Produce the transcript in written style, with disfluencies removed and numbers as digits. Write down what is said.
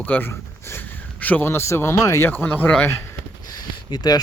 Покажу, що воно себе має, як воно грає. І теж.